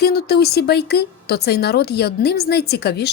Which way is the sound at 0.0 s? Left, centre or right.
Left.